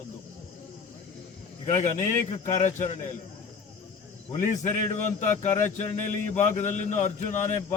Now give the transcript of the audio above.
ಹೀಗಾಗಿ ಅನೇಕ ಕಾರ್ಯಾಚರಣೆಯಲ್ಲಿ, ಹುಲಿ ಸೆರೆ ಹಿಡುವಂತ ಕಾರ್ಯಾಚರಣೆಯಲ್ಲಿ ಈ ಭಾಗದಲ್ಲಿ ಅರ್ಜುನ್ ಆನೆ.